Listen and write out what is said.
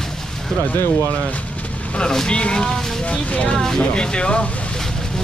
这内底有啊呢。两支，两支对啊。